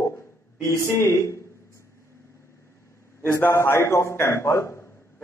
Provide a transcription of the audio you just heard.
BC is the height of temple.